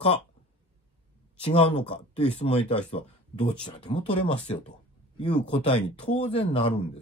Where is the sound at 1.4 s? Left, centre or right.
Centre.